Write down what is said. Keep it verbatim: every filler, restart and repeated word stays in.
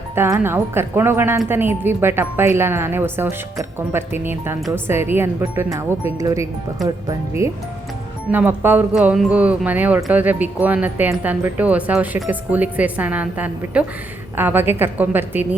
ನಾವು ಕರ್ಕೊಂಡೋಗೋಣ ಅಂತಲೇ ಇದ್ವಿ, ಬಟ್ ಅಪ್ಪ ಇಲ್ಲ, ನಾನೇ ಹೊಸ ವರ್ಷಕ್ಕೆ ಕರ್ಕೊಂಬರ್ತೀನಿ ಅಂತ ಅಂದರು. ಸರಿ ಅಂದ್ಬಿಟ್ಟು ನಾವು ಬೆಂಗಳೂರಿಗೆ ಹೊರಟು ಬಂದ್ವಿ. ನಮ್ಮಪ್ಪ ಅವ್ರಿಗೂ ಅವನಿಗೂ ಮನೆ ಹೊರಟೋದ್ರೆ ಬಿಕೋ ಅನ್ನತ್ತೆ ಅಂತ ಅಂದ್ಬಿಟ್ಟು ಹೊಸ ವರ್ಷಕ್ಕೆ ಸ್ಕೂಲಿಗೆ ಸೇರ್ಸೋಣ ಅಂತ ಅಂದ್ಬಿಟ್ಟು ಆವಾಗೆ ಕರ್ಕೊಂಬರ್ತೀನಿ.